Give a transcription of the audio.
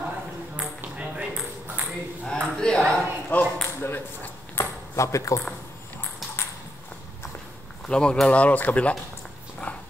9-3 ah. Oh, dali. Lapit ko. Wala maglalaro sa kabila.